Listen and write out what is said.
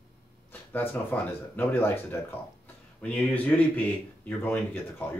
That's no fun, is it? Nobody likes a dead call. When you use UDP, you're going to get the call.